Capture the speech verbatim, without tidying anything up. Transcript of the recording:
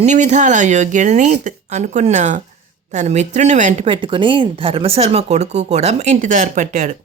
అన్ని విధాల యోగ్యుడిని అనుకున్న తన మిత్రుని వెంట పెట్టుకుని ధర్మశర్మ కొడుకు కూడా ఇంటి దారి పట్టాడు.